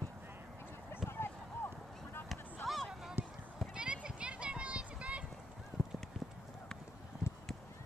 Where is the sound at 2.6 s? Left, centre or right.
Centre.